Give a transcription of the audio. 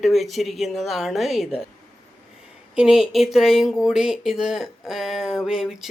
വെച്ചിരിക്കുന്നതാണ് ഇത്. ഇനി ഇത്രയും കൂടി ഇത് വേവിച്ച്.